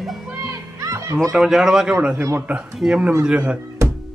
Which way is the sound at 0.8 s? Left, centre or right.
Right.